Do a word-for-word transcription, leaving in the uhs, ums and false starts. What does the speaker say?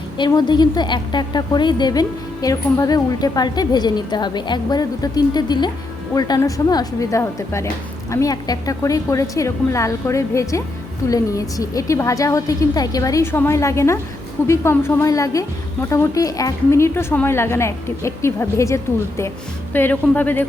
এর মধ্যে কিন্তু একটা একটা করেই দেবেন, এরকমভাবে উল্টে পাল্টে ভেজে নিতে হবে। একবারে দুটো তিনটে দিলে উল্টানোর সময় অসুবিধা হতে পারে। আমি একটা একটা করেই করেছি, এরকম লাল করে ভেজে তুলে নিয়েছি। এটি ভাজা হতে কিন্তু একেবারেই সময় লাগে না, খুবই কম সময় লাগে, মোটামুটি এক মিনিটও সময় লাগে না একটি একটি ভেজে তুলতে। তো এরকমভাবে দেখুন।